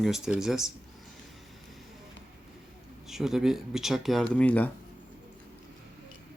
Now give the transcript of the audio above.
Göstereceğiz. Şöyle bir bıçak yardımıyla.